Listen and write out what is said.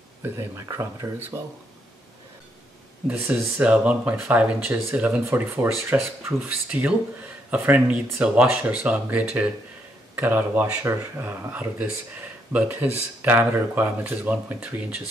With a micrometer as well. This is 1.5 inches, 1144 stress-proof steel. A friend needs a washer, so I'm going to cut out a washer out of this, but his diameter requirement is 1.3 inches.